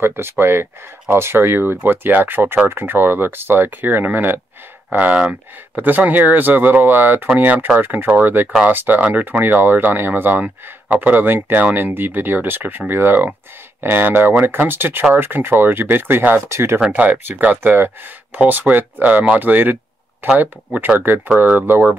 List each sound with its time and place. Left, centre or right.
0.0 s speech: right
16.8 s speech: right